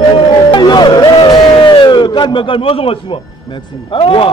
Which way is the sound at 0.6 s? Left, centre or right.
Left.